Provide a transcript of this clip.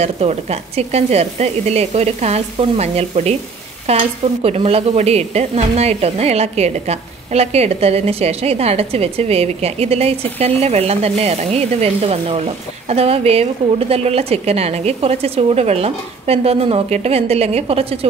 ചേർത്ത് കൊടുക്കാം. ചിക്കൻ ചേർത്ത് ഇതിലേക്ക് ഒരു 1/4 സ്പൂൺ മഞ്ഞൾപ്പൊടി, 1/4 സ്പൂൺ കുരുമുളക് പൊടി ഇട്ട് നന്നായിട്ടൊന്ന് ഇളക്കിയെടുക്കാം. ഇളക്കിയെടുത്തതിന് ശേഷം ഇത് അടച്ച് വെച്ച് വേവിക്കാം. ഇതിലെ ഈ ചിക്കനിലെ വെള്ളം തന്നെ ഇറങ്ങി ഇത് വെന്ത് വന്നോളും. അഥവാ വേവ് കൂടുതലുള്ള ചിക്കനാണെങ്കിൽ കുറച്ച് ചൂടുവെള്ളം വെന്തോന്ന് നോക്കിയിട്ട് വെന്തില്ലെങ്കിൽ കുറച്ച്